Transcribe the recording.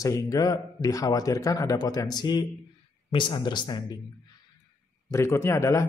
Sehingga dikhawatirkan ada potensi misunderstanding. Berikutnya adalah